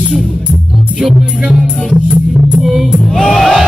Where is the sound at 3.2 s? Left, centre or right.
Centre.